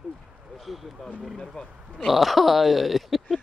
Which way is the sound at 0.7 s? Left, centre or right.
Centre.